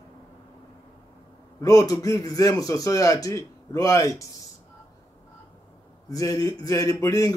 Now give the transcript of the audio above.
Law to give them society rights. They bring.